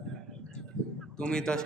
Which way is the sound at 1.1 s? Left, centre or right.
Centre.